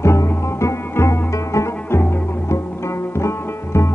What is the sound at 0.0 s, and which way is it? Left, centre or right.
Music, left.